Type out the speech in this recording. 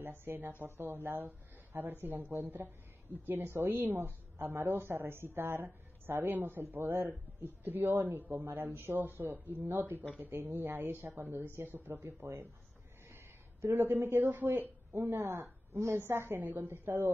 La cena, por todos lados, a ver si la encuentra. Y quienes oímos a Marosa recitar, sabemos el poder histriónico, maravilloso, hipnótico que tenía ella cuando decía sus propios poemas. Pero lo que me quedó fue un mensaje en el contestador.